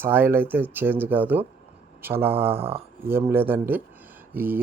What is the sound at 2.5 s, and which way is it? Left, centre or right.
Speech, right.